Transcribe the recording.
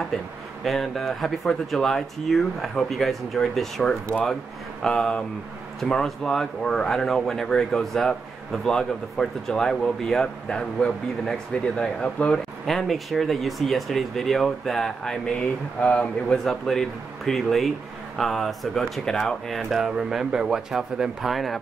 Happen. And happy 4th of July to you. I hope you guys enjoyed this short vlog. Tomorrow's vlog, or I don't know, whenever it goes up, the vlog of the 4th of July will be up. That will be the next video that I upload. And make sure that you see yesterday's video that I made. It was uploaded pretty late, so go check it out. And remember, watch out for them pineapples.